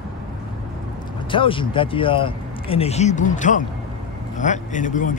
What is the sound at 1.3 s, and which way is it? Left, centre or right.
Speech, centre.